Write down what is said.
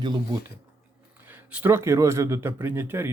Бути. Строки розгляду та прийняття.